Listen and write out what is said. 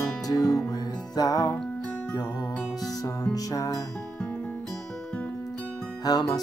Do without your sunshine? How am I